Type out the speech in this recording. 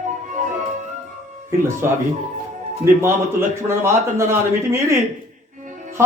ಇಲ್ಲ ಸ್ವಾಮಿ, ನಿಮ್ಮ ಮತ್ತು ಲಕ್ಷ್ಮಣನ ಮಾತನ್ನ ನಾನು ಮಿತಿ ಮೀರಿ.